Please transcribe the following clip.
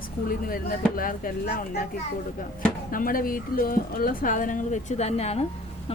സ്കൂളിൽ നിന്ന് വരുന്ന പിള്ളേർക്കെല്ലാം ഉണ്ടാക്കി കൊടുക്കാം. നമ്മുടെ വീട്ടിൽ ഉള്ള സാധനങ്ങൾ വെച്ച് തന്നെയാണ്.